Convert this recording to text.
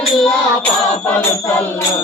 పాపలు చల్ల.